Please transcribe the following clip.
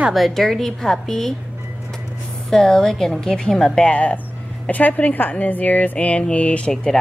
Have a dirty puppy, so we're gonna give him a bath. I tried putting cotton in his ears and he shaked it out.